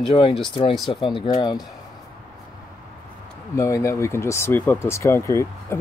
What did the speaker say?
Enjoying just throwing stuff on the ground, knowing that we can just sweep up this concrete.